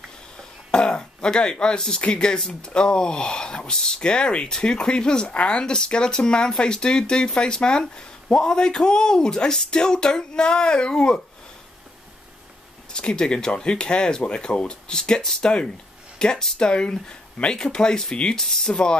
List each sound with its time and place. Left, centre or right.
0.7 s speech: centre
12.9 s speech: centre